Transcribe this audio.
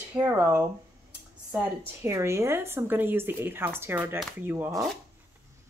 Tarot, Sagittarius. I'm going to use the 8th House Tarot deck for you all.